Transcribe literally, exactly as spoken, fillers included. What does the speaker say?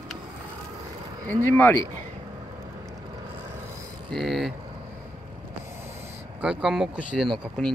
エンジン周り、えー、外観目視での確認。